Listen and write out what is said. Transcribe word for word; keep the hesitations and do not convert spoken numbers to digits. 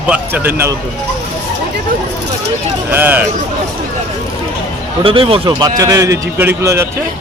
বাচ্চাদের না। হ্যাঁ, ওটাতেই বসো। বাচ্চাদের যে জিপ গাড়িগুলো যাচ্ছে।